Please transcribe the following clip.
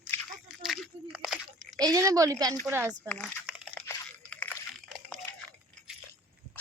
এই জন্য বলি প্যান্ট পরে আসবে না।